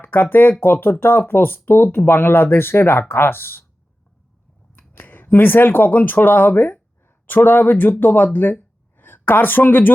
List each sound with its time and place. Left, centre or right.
0.0 s speech: left
4.7 s a woman's voice: left